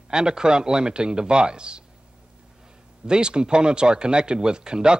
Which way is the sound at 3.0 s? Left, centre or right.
Right.